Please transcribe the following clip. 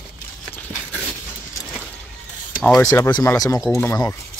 Vamos a ver si la próxima la hacemos con uno mejor.